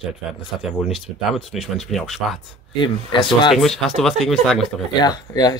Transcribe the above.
Werden. Das hat ja wohl nichts mit damit zu tun. Ich meine, ich bin ja auch schwarz. Eben. Hast du was gegen mich? Hast du was gegen mich? Sagen wir es doch jetzt einfach. Ja, ich